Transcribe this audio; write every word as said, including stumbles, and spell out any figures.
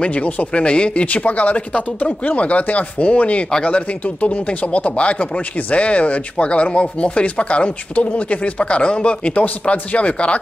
Mendigão sofrendo aí. E, tipo, a galera que tá tudo tranquilo, mano. A galera tem iPhone, a galera tem tudo, todo mundo tem sua motorbike, vai pra onde quiser. É, tipo, a galera mó, mó feliz pra caramba. Tipo, todo mundo aqui é feliz pra caramba. Então essas paradas você já viu, caraca.